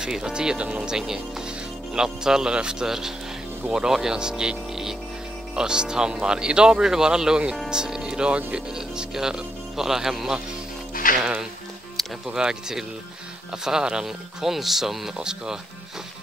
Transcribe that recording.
4-tiden någonting i natt heller efter gårdagens gig i Östhammar. Idag blir det bara lugnt. Idag ska jag vara hemma. Jag är på väg till affären Konsum och ska